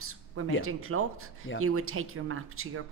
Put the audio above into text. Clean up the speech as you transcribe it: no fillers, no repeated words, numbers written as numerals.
Were made in cloth. You would take your map to your